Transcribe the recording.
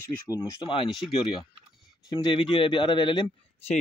Bulmuştum. Aynı işi görüyor. Şimdi videoya bir ara verelim.